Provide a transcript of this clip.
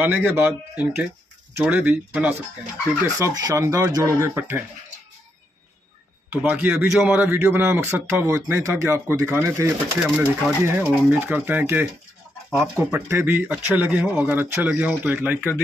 आने के बाद इनके जोड़े भी बना सकते हैं, क्योंकि सब शानदार जोड़ों के पट्टे हैं। तो बाकी अभी जो हमारा वीडियो बनाना मकसद था वो इतना ही था कि आपको दिखाने थे ये पट्टे, हमने दिखा दिए हैं और उम्मीद करते हैं कि आपको पट्टे भी अच्छे लगे हों। अगर अच्छे लगे हों तो एक लाइक कर दीजिए।